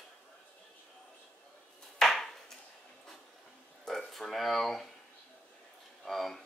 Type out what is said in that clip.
But for now,